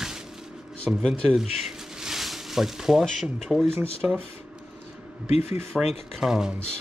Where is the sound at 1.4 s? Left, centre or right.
Centre.